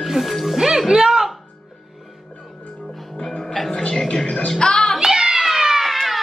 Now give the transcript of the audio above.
No! I can't give you this. Oh, yeah!